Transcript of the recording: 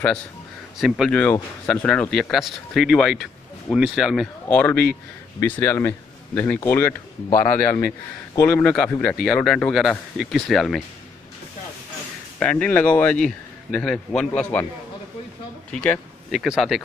Fresh simple जो Sensodyne होती है, crest 3D white 19 रियाल में, ऑरल भी 20 रियाल में। देख लें कोलगेट 12 रियाल में, कोलगेट में काफ़ी वैरायटी है, एलोडेंट वगैरह 21 रियाल में। पैंटीन लगा हुआ है जी, देख लें 1+1, ठीक है, एक के साथ एक।